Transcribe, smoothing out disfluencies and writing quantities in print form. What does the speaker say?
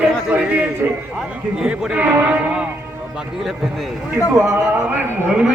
করে দিয়েছে। কিন্তু আমার মন।